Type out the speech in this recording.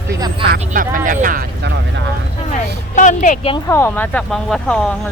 ซึมซับแบบบรรยากาศตลอดเวลา ใช่ตอนเด็กยังห่อมาจากบางบัวทอง